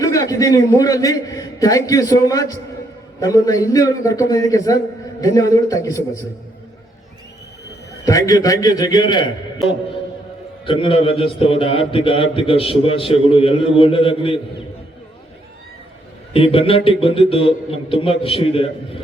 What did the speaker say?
ಹಾಕಿದ್ದೀನಿ ಮೂರಲ್ಲಿ. Thank you so much. ನಮ್ಮನ್ನ ಇಲ್ಲಿವರೆಗೂ ಕರ್ಕೊಂಡ್ ಬಂದಿದ್ದಕ್ಕೆ ಸರ್ ಧನ್ಯವಾದಗಳು. Thank you so much, sir. Thank you, thank you ಜಗ್ಗಿಯವರೇ. Kannada ರಾಜ್ಯೋತ್ಸವದ ಆರ್ಥಿಕ ಆರ್ಥಿಕ ಶುಭಾಶಯಗಳು. ಎಲ್ರಿಗೂ ಒಳ್ಳೇದಾಗ್ಲಿ. ಈ ಬನ್ನಟ್ಟಿಗೆ ಬಂದಿದ್ದು ನಮ್ಗೆ ತುಂಬಾ ಖುಷಿ ಇದೆ.